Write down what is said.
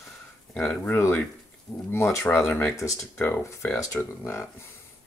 And I'd really much rather make this to go faster than that.